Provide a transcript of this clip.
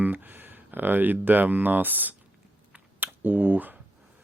Іде в нас у.